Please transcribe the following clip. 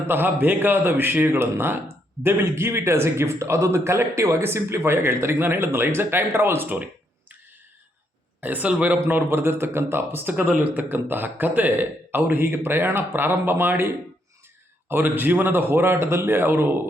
ಬೇಕಾದ ವಿಷಯಗಳನ್ನು they will give it as a gift. ಅದೊಂದು ಕಲೆಕ್ಟಿವ್ ಆಗಿ ಸಿಂಪ್ಲಿಫೈ ಆಗಿ ಹೇಳ್ತಾರೆ. ಈಗ ನಾನು ಹೇಳಿದ್ನಲ್ಲ, it's a time travel story. S L. ಭೈರಪ್ಪನವ್ರು ಬರೆದಿರ್ತಕ್ಕಂಥ ಪುಸ್ತಕದಲ್ಲಿರ್ತಕ್ಕಂತಹ ಕತೆ, ಅವರು ಹೀಗೆ ಪ್ರಯಾಣ ಪ್ರಾರಂಭ ಮಾಡಿ ಅವರ ಜೀವನದ ಹೋರಾಟದಲ್ಲಿ ಅವರು.